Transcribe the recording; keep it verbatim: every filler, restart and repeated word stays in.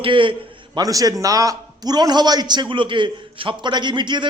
মানুষের না পূরণ হওয়া ইচ্ছেগুলোকে সবকটাকেই মিটিয়ে দেবে।